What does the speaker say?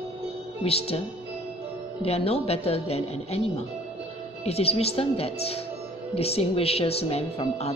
Wisdom, they are no better than an animal. It is wisdom that distinguishes man from